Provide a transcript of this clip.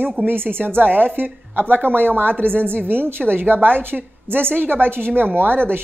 5600AF, a placa-mãe é uma A320 da Gigabyte, 16 GB de memória da